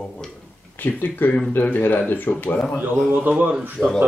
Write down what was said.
Çiftlik köyümde herhalde çok var ama. Yalova'da var 3-4 tane.